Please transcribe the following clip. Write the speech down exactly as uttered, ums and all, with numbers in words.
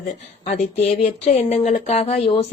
அதை தேவையற்ற எண்ணங்களுக்காக யோசி.